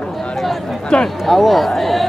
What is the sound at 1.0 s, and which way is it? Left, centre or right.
Speech, centre.